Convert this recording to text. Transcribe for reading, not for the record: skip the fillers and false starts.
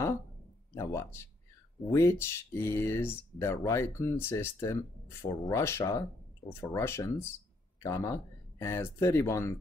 Now watch. Which is the writing system for Russia or for Russians, comma, has 31.